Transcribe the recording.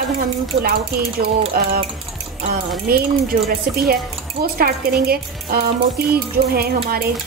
अब हम पुलाव की जो मेन जो रेसिपी है वो स्टार्ट करेंगे। मोती जो हैं हमारे।